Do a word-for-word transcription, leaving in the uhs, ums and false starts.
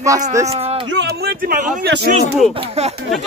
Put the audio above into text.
Fastest. Yo, I'm waiting, man. Remove your shoes, bro. Take